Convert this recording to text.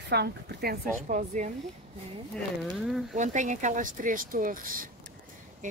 Que pertence a Esposende, onde tem aquelas três torres.